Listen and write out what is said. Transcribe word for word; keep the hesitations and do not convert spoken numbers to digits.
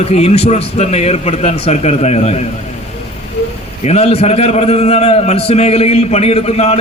Insurance തന്നെ ഏർപ്പെടുത്താൻ സർക്കാർ തയ്യാറായി. എന്നാൽ സർക്കാർ പറഞ്ഞത് എന്താണ്? മത്സ്യമേഖലയിൽ പണിയെടുക്കുന്ന ആളുകൾ.